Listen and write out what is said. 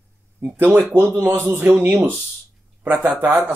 Então é quando nós nos reunimos para tratar.